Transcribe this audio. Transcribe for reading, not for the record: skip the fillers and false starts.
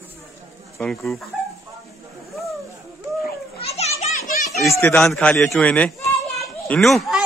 पंकू, इसके दांत खा लिए चूहे ने। इन्नू।